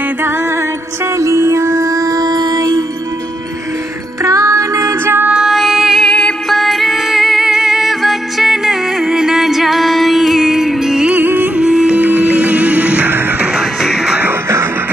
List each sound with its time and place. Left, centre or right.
1.1 s music: right
4.2 s music: right
5.5 s music: centre
6.0 s music: centre
6.5 s music: centre
11.1 s music: right
11.6 s music: centre
13.5 s music: centre